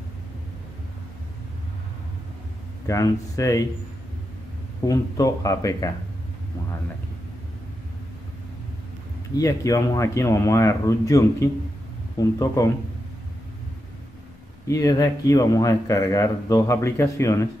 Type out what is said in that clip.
Cam6.apk. Vamos a darle aquí. Y aquí nos vamos a rootjunky.com y desde aquí vamos a descargar dos aplicaciones.